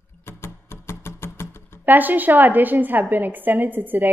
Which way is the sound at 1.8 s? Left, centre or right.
Right.